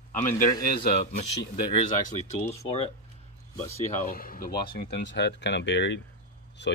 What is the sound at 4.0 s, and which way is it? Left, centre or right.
A man's voice, left.